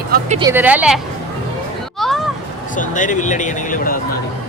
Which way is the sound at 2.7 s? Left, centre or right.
Left.